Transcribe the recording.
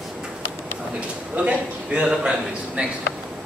Okay, these are the primaries. Next.